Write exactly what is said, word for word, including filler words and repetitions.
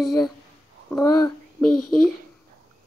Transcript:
Bihi.